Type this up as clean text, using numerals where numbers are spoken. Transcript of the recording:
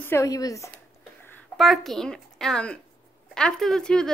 So he was barking. After the two of